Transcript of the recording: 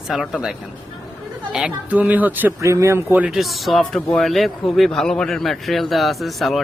সালোয়ারটা দেখেন, একদমই হচ্ছে প্রিমিয়াম কোয়ালিটির সফট বয়েলে খুবই ভালো মানের ম্যাটেরিয়াল দেওয়া আছে। সালোয়ার।